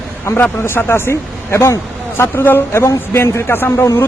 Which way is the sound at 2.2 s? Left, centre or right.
Left.